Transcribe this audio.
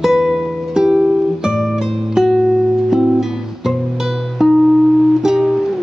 (no speech)